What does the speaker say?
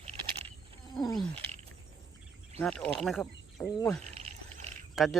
งัดออกไหมครับโอ้ย กัด